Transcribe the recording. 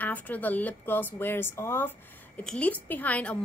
After the lip gloss wears off, it leaves behind a